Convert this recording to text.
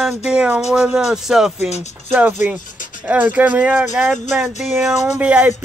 Deal with Sophie. Sophie. Coming up at the VIP.